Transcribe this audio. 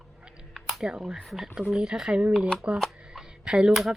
แกะออกมานะตรงนี้ถ้าใครไม่มีเล็บก็ ใครรู้ครับ